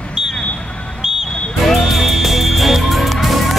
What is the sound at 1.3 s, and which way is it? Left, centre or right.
Music, left.